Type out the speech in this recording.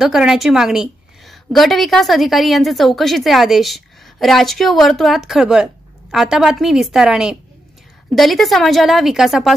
करण्याची मागणी. गट विकास अधिकारी यांचे चौकशीचे आदेश. राजकीय वर्तुळात खळबळ. आता बातमी विस्ताराने. दलित समाजाला विकासापासून.